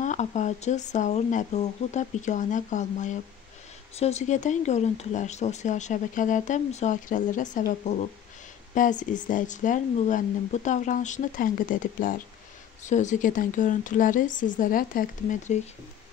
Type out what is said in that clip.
Aparıcı Zaur Nəbioğlu da biganə qalmayıb. Sözügedən görüntülər sosial şəbəkələrdə müzakirələrə səbəb olub. Bəzi izləyicilər müğənninin bu davranışını tənqid ediblər. Sözügedən görüntüləri sizlərə təqdim edirik.